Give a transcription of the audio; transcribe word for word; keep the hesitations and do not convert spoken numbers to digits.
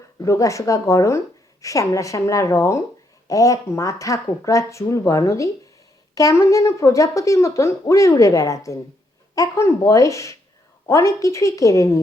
রোগাসোগা গড়ন, শ্যামলা শ্যামলা রং, এক মাথা কোকড়া চুল বর্ণদি, কেমন যেন প্রজাপতির মতন উড়ে উড়ে বেড়াতেন। এখন বয়স অনেক কিছুই কেড়ে নিয়ে।